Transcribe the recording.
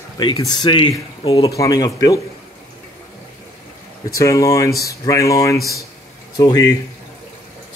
But you can see all the plumbing I've built. Return lines, drain lines, it's all here.